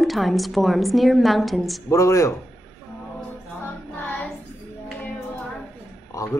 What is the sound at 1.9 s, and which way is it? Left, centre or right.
Speech, left.